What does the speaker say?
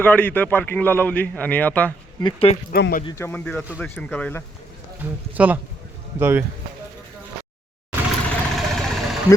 गाडी इथं पार्किंगला लावली आणि आता निघतोय ब्रह्माजीच्या मंदिराचं दर्शन करायला. चला जाऊया.